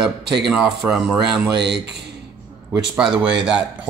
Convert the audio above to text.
Taking off from Moran Lake, which, by the way, that